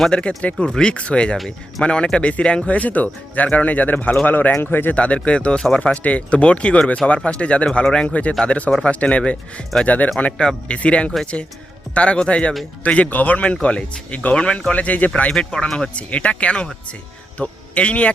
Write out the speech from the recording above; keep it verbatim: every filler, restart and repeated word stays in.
তোমাদের ক্ষেত্রে একটু রিস্ক হয়ে যাবে, মানে অনেকটা বেশি র্যাঙ্ক হয়েছে তো, যার কারণে যাদের ভালো ভালো র্যাঙ্ক হয়েছে তাদেরকে তো সবার ফার্স্টে, তো বোর্ড কী করবে, সবার ফার্স্টে যাদের ভালো র্যাঙ্ক হয়েছে তাদের সবার ফার্স্টে নেবে। এবার যাদের অনেকটা বেশি র্যাঙ্ক হয়েছে তারা কোথায় যাবে? তো এই যে গভর্নমেন্ট কলেজ, এই গভর্নমেন্ট কলেজে এই যে প্রাইভেট পড়ানো হচ্ছে, এটা কেন হচ্ছে? তো এই নিয়ে।